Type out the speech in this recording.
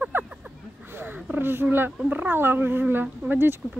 Ржуля, удрала ржуля. Водичку.